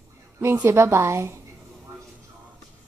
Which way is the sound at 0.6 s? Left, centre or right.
Right.